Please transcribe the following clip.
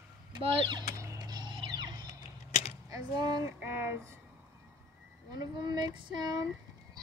But as long as one of them makes sound.